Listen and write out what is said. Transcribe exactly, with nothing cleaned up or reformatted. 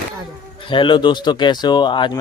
Hello दोस्तों, कैसे हो? आज मैं।